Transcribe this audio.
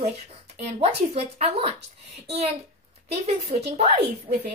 Switch and 1-2 Switch at launch. And they've been switching bodies with it.